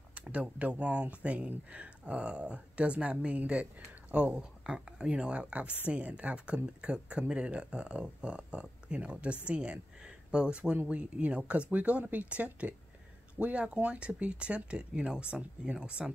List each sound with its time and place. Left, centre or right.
0.1 s speech: centre